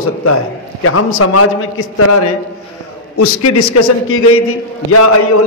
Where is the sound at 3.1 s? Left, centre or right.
Left.